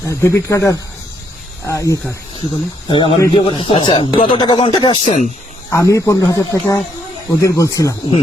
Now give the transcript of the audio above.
Debit card আর ইয়ে card, কি বলে? আচ্ছা, কত টাকা কন্ট্যাক্টে আসছেন? আমি 15,000 টাকা ওদের বলছিলাম।